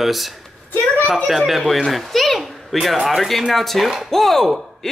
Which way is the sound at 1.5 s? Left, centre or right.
Centre.